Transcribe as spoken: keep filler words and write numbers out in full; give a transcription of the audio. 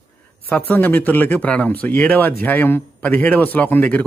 సత్సంగ మిత్రులకి ప్రణాంశం. ఏడవ అధ్యాయం పదిహేడవ శ్లోకం దగ్గరికి.